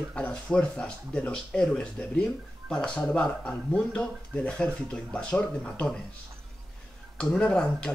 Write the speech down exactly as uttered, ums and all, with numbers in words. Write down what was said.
A las fuerzas de los héroes de Brim para salvar al mundo del ejército invasor de matones. Con una gran